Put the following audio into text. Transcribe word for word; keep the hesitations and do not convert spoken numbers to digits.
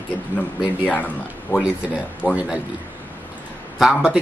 ടിക്കറ്റിനും വേണ്ടിയാണെന്ന് പോലീസിന് മൊഴി നൽകി. സാമ്പത്തിക.